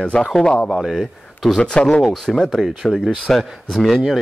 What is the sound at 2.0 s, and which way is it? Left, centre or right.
A man's voice, centre.